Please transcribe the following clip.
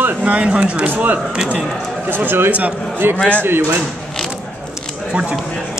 900. Guess what? 18. Guess what, Joey? What's up? You Exosister, you win. 42.